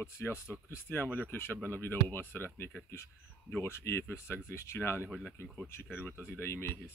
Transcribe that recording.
Sziasztok, Krisztián vagyok, és ebben a videóban szeretnék egy kis gyors évösszegzést csinálni, hogy nekünk hogy sikerült az idei méhészet.